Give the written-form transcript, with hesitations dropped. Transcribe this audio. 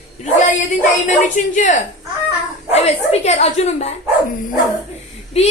Rüzgar 7. Eymen 3. Evet, spiker Acun'um ben.